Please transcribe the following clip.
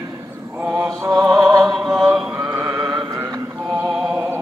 Hosanna Redemptor.